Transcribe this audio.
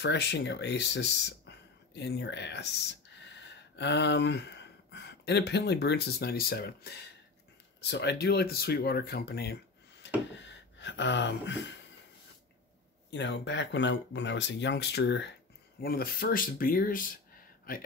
Refreshing oasis in your ass. Independently brewed since 97. So I do like the Sweetwater Company. You know, back when I was a youngster, one of the first beers I